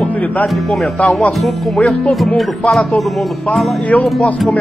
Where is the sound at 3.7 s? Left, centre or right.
Left.